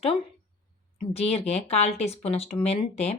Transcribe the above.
ಜೀರಿಗೆ, 1/4 ಟೀ ಸ್ಪೂನಷ್ಟು ಮೆಂತೆ.